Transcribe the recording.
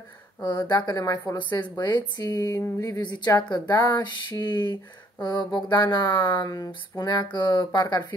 Dacă le mai folosesc băieții. Liviu zicea că da și Bogdana spunea că parcă ar fi.